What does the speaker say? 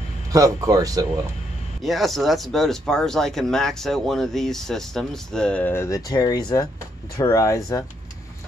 Of course it will. Yeah, so that's about as far as I can max out one of these systems, the Terryza.